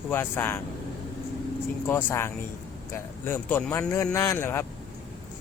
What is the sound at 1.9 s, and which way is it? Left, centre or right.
Speech, centre.